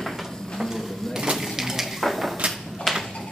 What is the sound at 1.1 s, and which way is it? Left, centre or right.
Cash register, centre.